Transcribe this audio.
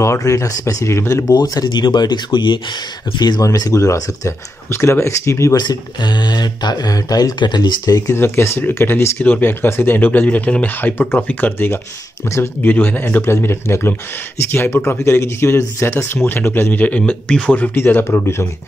Broad range of specificity, मतलब बहुत सारे जीनोबायोटिक्स को ये फेज़ 1 में से गुजरा सकता है। उसके अलावा extremely versatile catalyst है, एक कैटलिस्ट के तौर पे एक्ट कर सकते हैं। एंडोप्लाज्मिक रेटिकुलम में हाइपरट्रॉफी कर देगा, मतलब ये जो है ना एंडोप्लाज्मिक रेटिकुलम इसकी हाइपरट्रॉफी करेगी, जिसकी वजह से ज़्यादा smooth endoplasmic P450 ज़्यादा प्रोड्यूस होंगे।